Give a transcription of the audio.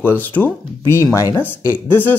Equals to B minus A. This is